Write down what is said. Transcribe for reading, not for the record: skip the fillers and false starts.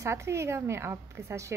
साथ रहिएगा, मैं आपके साथ शेयर।